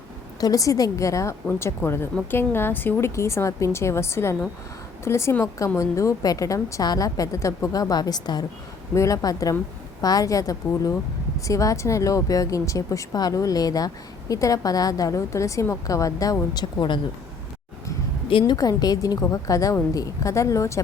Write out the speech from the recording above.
తులసి దగ్గర ఉంచకూడదు. ముఖ్యంగా శివుడికి సమర్పించే వస్తువులను తులసి మొక్క ముందు పెట్టడం చాలా పెద్ద తప్పుగా భావిస్తారు. బిల్వపత్రం, పారిజాత పూలు, శివార్చనలో ఉపయోగించే పుష్పాలు లేదా ఇతర పదార్థాలు తులసి మొక్క వద్ద ఉంచకూడదు. ఎందుకంటే దీనికి ఒక కథ ఉంది. కథల్లో.